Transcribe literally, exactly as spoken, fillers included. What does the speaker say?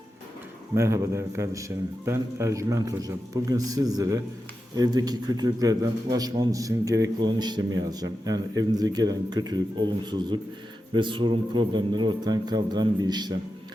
Merhaba değerli kardeşlerim, ben Ercüment Hoca. Bugün sizlere evdeki kötülüklerden ulaşmanız için gerekli olan işlemi yazacağım. Yani evinize gelen kötülük, olumsuzluk ve sorun problemleri ortadan kaldıran bir işlem.